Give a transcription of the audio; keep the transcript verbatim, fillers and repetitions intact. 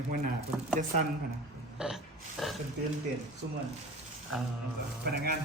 หัวหน้าเพิ่นจะสั่นพะนะ เพิ่นตื่นเต้นซุมื้อ เออ พนักงาน.